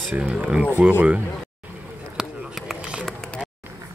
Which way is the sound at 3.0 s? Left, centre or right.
Centre.